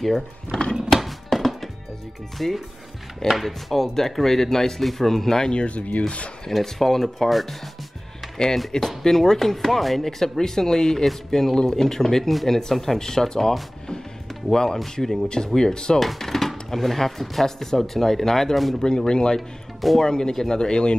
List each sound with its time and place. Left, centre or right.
0.0 s speech: centre
0.9 s music: centre
2.3 s speech: centre
5.5 s speech: left
5.8 s speech: left
6.5 s speech: centre
8.5 s speech: centre
16.0 s speech: centre